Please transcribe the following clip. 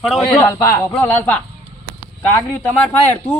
એ લાલભા. હોભળો લાલભા, કાગડ્યું તમાર ફાયર તું.